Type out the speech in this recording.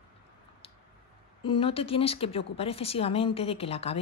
No te tienes que preocupar excesivamente de que la cabeza